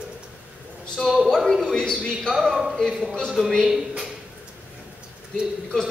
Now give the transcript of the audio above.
So what we do is we carve out a focus domain because